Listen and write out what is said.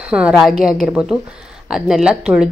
ರಾಗಿ ಆಗಿರ್ಬೋದು, ಅದನ್ನೆಲ್ಲ ತೊಳೆದು.